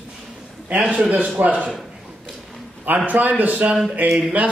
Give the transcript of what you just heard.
Answer this question. I'm trying to send a message.